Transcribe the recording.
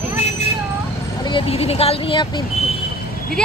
और ये दीदी निकाल रही है अपनी। दीदी।